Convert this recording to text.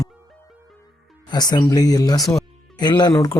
Assembly ಎಲ್ಲ. So ಎಲ್ಲ ನೋಡ್ಕೊಂಡು.